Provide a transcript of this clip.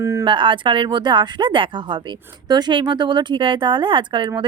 আজকালের মধ্যে আসলে দেখা হবে। তো সেই মতো বললো ঠিক আছে তাহলে আজকালের মধ্যে।